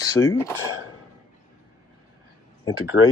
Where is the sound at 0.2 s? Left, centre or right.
Centre.